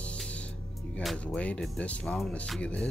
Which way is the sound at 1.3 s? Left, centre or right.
Left.